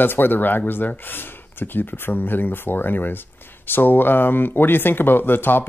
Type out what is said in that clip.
That's why the rag was there, to keep it from hitting the floor. Anyways, so what do you think about the top